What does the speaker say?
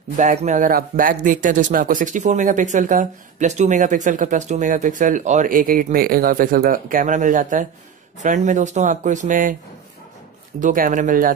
Back में अगर आप बैक देखते हैं तो इसमें आपको 64 मेगापिक्सल का, +2 मेगापिक्सल का, +2 मेगापिक्सल और एक 8 मेगापिक्सल का कैमरा मिल जाता है। फ्रंट में दोस्तों आपको इसमें दो कैमरे मिल जाते।